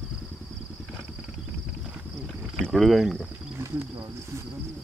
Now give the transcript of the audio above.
तिकडे जाईन का?